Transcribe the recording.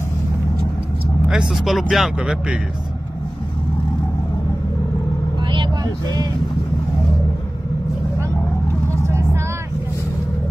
Questo squalo bianco, Peppi, questo. Maria, quante... Quanto posso questa barca?